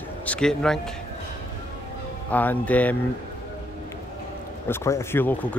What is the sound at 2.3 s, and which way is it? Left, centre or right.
Speech, centre.